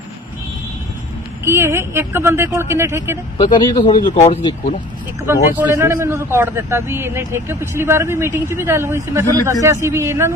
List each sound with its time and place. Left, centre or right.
1.5 s a man's voice: centre
3.3 s speech: centre
5.6 s a man's voice: centre